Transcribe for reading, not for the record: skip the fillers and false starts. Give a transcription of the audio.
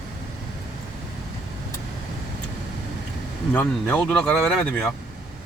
Yani ne olduğuna karar veremedim ya.